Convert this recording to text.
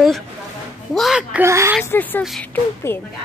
What, guys? They're so stupid.